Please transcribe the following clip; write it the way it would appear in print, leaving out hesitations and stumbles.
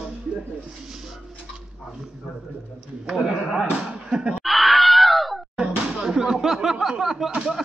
Oh, that's nice.